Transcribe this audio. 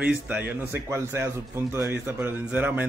Vista. Yo no sé cuál sea su punto de vista, pero sinceramente.